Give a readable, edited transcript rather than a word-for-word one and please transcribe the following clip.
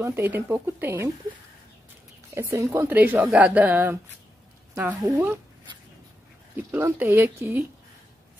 Plantei tem pouco tempo. Essa eu encontrei jogada na rua e plantei aqui.